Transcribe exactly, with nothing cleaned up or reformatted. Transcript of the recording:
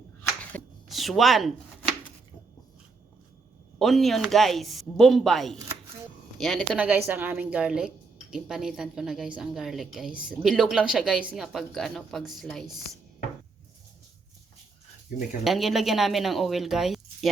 Swan. Onion, guys. Bombay. Yan, ito na guys ang aming garlic. Ginpanitan ko na guys ang garlic, guys. Bilog lang siya guys nga pag ano, pag slice. You make a Yan, ginlagyan namin ng oil, guys.